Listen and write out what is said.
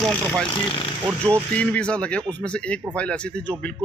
Strong profile थी और जो 3 वीज़ा लगे उसमें से एक प्रोफाइल ऐसी थी जो बिल्कुल।